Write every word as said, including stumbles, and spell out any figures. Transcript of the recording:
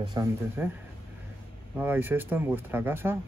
Interesantes, ¿eh? No hagáis esto en vuestra casa.